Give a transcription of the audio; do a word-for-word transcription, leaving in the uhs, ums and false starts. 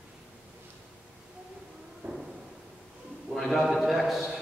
When I got the text